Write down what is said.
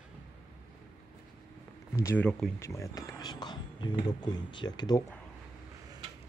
16インチもやっておきましょうか。16インチやけど。